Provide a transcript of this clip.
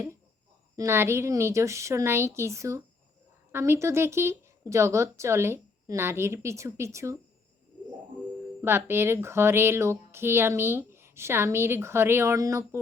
নারীর নিজস্ব নাই কিছু, আমি তো দেখি জগৎ চলে নারীর পিছু পিছু। বাপের ঘরে লক্ষ্মী আমি, স্বামীর ঘরে অন্নপূর্ণা।